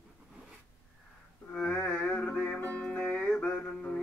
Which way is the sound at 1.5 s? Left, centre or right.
Centre.